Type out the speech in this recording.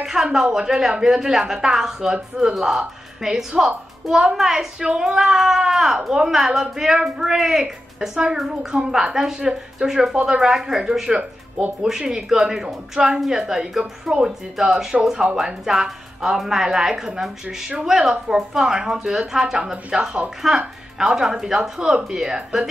看到我这两边的这两个大盒子了，没错，我买熊啦！我买了 Bearbrick，也算是入坑吧。但是就是 for the record，就是我不是一个那种专业的一个 pro 级的收藏玩家啊，买来可能只是为了 for fun，然后觉得它长得比较好看，然后长得比较特别。我的。